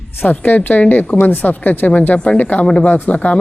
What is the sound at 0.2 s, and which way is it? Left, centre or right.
Speech, left.